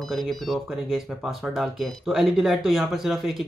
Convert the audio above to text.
करेंगे फिर ऑफ करेंगे इसमें पासवर्ड डाल के। तो LED light तो यहाँ पर सिर्फ एक ही।